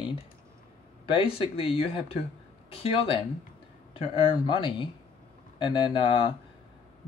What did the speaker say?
Basically, you have to kill them to earn money, and then.